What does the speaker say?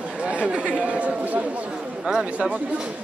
Non, mais ça avance.